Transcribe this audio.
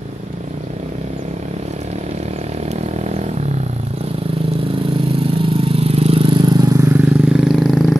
(no speech)